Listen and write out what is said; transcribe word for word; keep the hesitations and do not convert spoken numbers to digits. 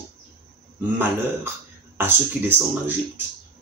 Malheur à ceux qui descendent en Égypte.